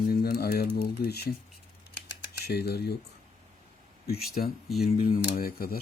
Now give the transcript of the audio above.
Kendinden ayarlı olduğu için şeyler yok. 3'ten 21 numaraya kadar.